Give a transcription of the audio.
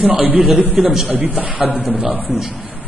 هنا IP غريب كده، مش IP بتاع حد انت ما تعرفوش.